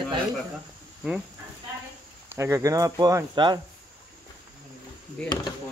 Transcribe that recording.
Es que aquí no me puedo sentar. Bien.